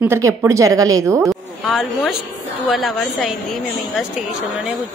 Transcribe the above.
ఇంతవరకు ఎప్పుడు జరగలేదు. ఆల్మోస్ట్ 12 అవర్స్ అయింది, మేము ఇంకా స్టేషన్లోనే.